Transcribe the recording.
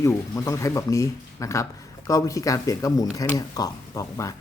อยู่มันต้องใช้แบบนี้นะครับ ก็วิธีการเปลี่ยนก็หมุนแค่เนี้ยกล่องออกมา